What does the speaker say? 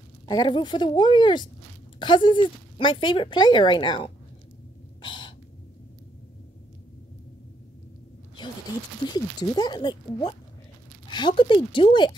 I got to root for the Warriors. Cousins is my favorite player right now. Yo, did they really do that? Like, what? How could they do it?